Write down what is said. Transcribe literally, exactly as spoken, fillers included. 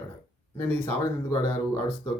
నేను ఈ సామాన్యం ఎందుకు వాడారు? ఆవిడతో.